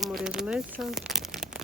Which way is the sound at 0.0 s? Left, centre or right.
Centre.